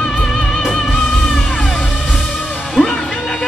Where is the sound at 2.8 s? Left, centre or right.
Centre.